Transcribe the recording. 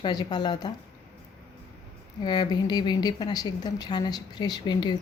भाजीपाला होता. भेंडी भेंडी पण अशी एकदम छान अशी फ्रेश भेंडी होती.